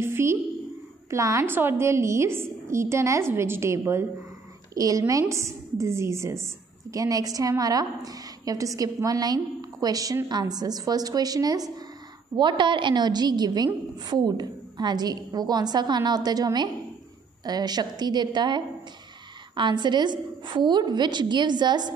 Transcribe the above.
Leafy plants or their leaves eaten as vegetable. Ailments, diseases. ठीक है, next है हमारा, you have to skip one line, question answers. First question is what are energy giving food? हाँ जी, वो कौन सा खाना होता है जो हमें शक्ति देता है? Answer is food which gives us